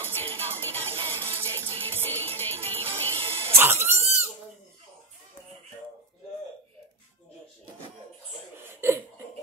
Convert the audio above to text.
Fuck me!